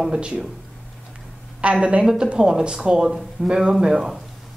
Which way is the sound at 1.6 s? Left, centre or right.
Right.